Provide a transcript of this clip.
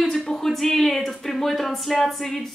Люди похудели, это в прямой трансляции, видите.